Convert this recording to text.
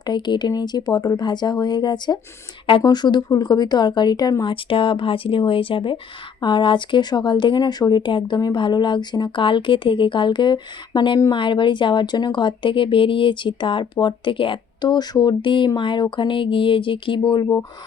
কেটে নিয়েছি, পটল ভাজা হয়ে গেছে। এখন শুধু ফুলকপি তরকারিটা আর মাছটা ভাজলে হয়ে যাবে। আর আজকে সকাল থেকে না শরীরটা একদমই ভালো লাগছে না। কালকে মানে আমি মায়ের বাড়ি যাওয়ার জন্য ঘর থেকে বেরিয়েছি, তারপর থেকে এত সর্দি মায়ের ওখানে গিয়ে যে কি বলবো।